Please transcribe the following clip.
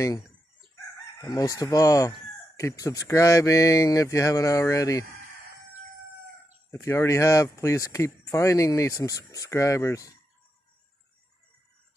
And most of all, keep subscribing if you haven't already. If you already have, please keep finding me some subscribers.